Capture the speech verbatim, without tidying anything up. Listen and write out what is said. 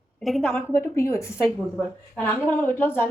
এটা কিন্তু আমার খুব একটা প্রিয় এক্সারসাইজ বলতে পারো, কারণ আমি যখন আমার weight loss journey.